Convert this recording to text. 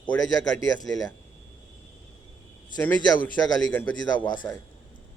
ओढ्याच्या काठी असलेल्या शमीच्या वृक्षाखाली गणपतीचा वास आहे.